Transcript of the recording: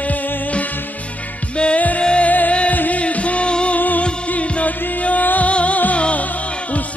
मेरे ही खून की नदियाँ।